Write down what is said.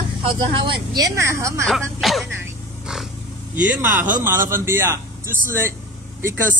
好泽他问，野马和马分别在哪里？野马和马的分别啊，就是呢，一个。